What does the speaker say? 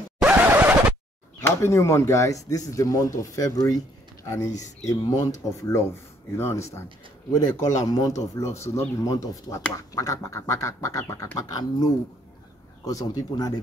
Happy new month, guys. This is the month of February and it's a month of love. You don't understand? When they call a month of love, so not be month of twa twa, paka paka paka paka paka paka. No, because some people now they